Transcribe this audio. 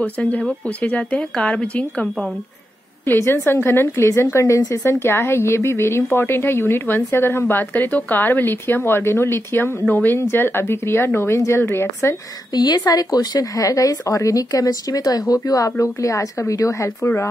Question जो है वो पूछे जाते हैं। Carb zinc compound. Claisen संघनन, क्लेजन कंडेंसेशन क्या है, ये भी वेरी इंपॉर्टेंट है। यूनिट 1 से अगर हम बात करें तो carb lithium, organo lithium, नोवेन जल अभिक्रिया, नोवेन जल रिएक्शन, तो ये सारे क्वेश्चन है guys organic chemistry में। तो I hope you आप लोगों के लिए आज का वीडियो हेल्पफुल रहा।